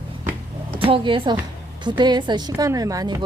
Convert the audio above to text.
저기에서 부대에서 시간을 많이.